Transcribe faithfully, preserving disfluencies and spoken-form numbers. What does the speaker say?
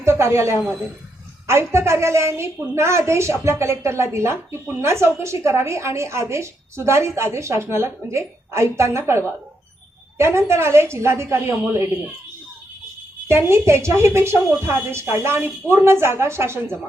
आयुक्त कार्यालयामध्ये आयुक्त कार्यालयाने पुन्हा आदेश आपल्या कलेक्टरला दिला की पुन्हा चौकशी करावी आणि आदेश, सुधारित आदेश शासनाला म्हणजे आयुक्तांना कळवावे. त्यानंतर आले जिल्हाधिकारी अमोल येडमे. त्यांनी त्याच्याही पेक्षा मोठा आदेश काढला आणि पूर्ण जागा शासन जमा.